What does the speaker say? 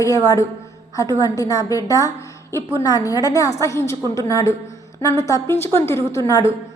అడిగేవాడు. అటువంటి నా బిడ్డ ఇప్పుడు నా నీడనే అసహించుకుంటున్నాడు, నన్ను తప్పించుకొని తిరుగుతున్నాడు.